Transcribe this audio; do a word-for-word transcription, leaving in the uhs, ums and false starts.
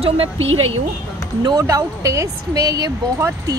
जो मैं पी रही हूँ, no doubt test में ये बहुत।